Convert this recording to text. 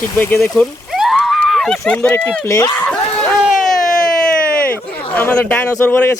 ভাইকে দেখুন, খুব সুন্দর একটি প্লেস। আমাদের ডাইনোসর পড়ে গেছে।